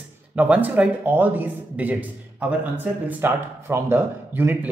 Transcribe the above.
Now once you write all these digits, our answer will start from the unit place.